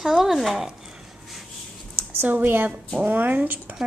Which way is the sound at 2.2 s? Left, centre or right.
Right.